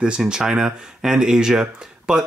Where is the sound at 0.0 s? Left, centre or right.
Centre.